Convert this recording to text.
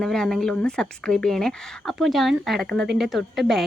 ാണെങ്കിൽ ഒന്ന് സബ്സ്ക്രൈബ് ചെയ്യണേ. അപ്പോൾ ഞാൻ നടക്കുന്നതിന്റെ തൊട്ട്